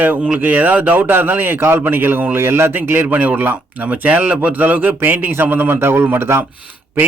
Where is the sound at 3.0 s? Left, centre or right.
Right.